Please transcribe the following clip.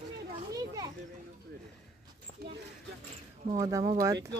ما آدما باید.